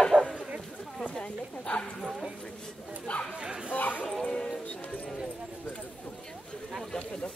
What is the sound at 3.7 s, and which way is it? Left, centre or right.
Speech, left.